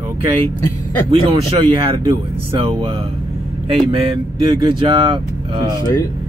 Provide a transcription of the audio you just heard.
Okay, we gonna show you how to do it. So, hey man, did a good job. Appreciate it.